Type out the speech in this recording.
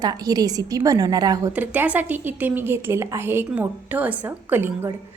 आता ही रेसिपी बनवणार आहोत. तर त्यासाठी इथे मी घेतलेलं आहे एक मोठं असं कलिंगड.